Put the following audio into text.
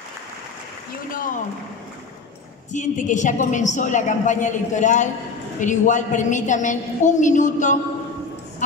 Y uno siente que ya comenzó la campaña electoral, pero igual permítame un minuto.